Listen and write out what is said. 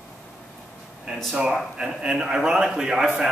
And so, and ironically, I found.